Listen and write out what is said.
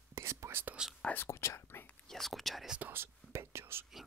Dispuestos a escucharme y a escuchar estos bellos.